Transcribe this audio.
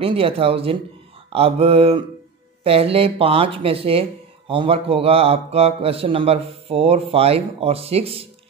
नहीं दिया था उस दिन। अब पहले 5 में से होमवर्क होगा आपका क्वेश्चन नंबर 4, 5 और 6।